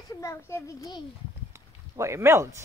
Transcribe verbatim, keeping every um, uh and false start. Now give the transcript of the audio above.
It melts every day. Well, it melts.